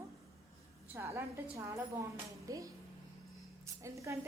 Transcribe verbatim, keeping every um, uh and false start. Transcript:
చాలా అంటే చాలా బాగున్నాయండి. ఎందుకంటే.